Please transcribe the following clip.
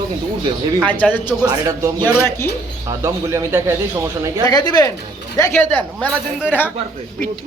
কিন্তু উঠবে হেভি। আচ্ছা, চোখ আর এটার দম ইয়ারও একই। হ্যাঁ, দমগুলি আমি দেখাই দিই, সমস্যা নাই। দেখাই দিবেন, দেখিয়ে দেন, মেলা দিন ধরে। Super fresh.